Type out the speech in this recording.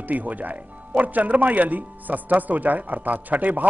हो जाए और चंद्रमा यदि षष्ठस्थ हो जाए अर्थात छठे भाव।